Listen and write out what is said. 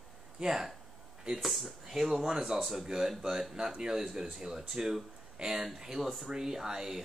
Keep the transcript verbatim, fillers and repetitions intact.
Yeah, it's Halo one is also good, but not nearly as good as Halo two. And Halo three, I